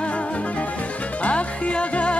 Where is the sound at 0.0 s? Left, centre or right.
Left.